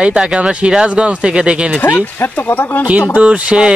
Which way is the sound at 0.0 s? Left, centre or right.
Centre.